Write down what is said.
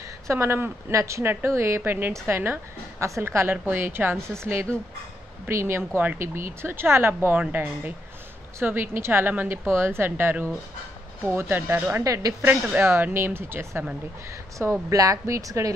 So మనం నచ్చినట్టు ఏ పెండెంట్స్కైనా అసలు కలర్ పోయే ఛాన్సెస్ లేదు. Premium quality beads చాలా బాగుంటాయండి. సో వీటిని చాలామంది పర్ల్స్ అంటారు, పోత్ అంటారు, అంటే different names ఇచ్చేస్తామండి. So black beads కూడా.